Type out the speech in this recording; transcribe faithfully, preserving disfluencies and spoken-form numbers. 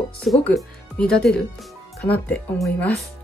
すごく目立てるかなって思います。